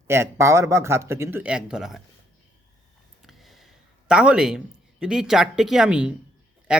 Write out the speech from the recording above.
1, পাওয়ার বা ঘাতটা কিন্তু 1 ধরা হয়। তাহলে যদি এই চারটেকে আমি